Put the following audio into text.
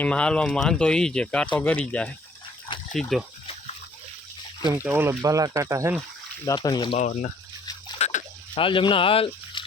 એમાં હાલવામાં વાંધો એ છે, કાંટો ગરી જાય સીધો, કેમ કે ઓલો ભલા કાંટા છે ને દાંતણીયા બાવરના. હાલ જમના હાલ.